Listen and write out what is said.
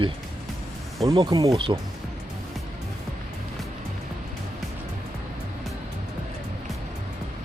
얼만큼 먹었어?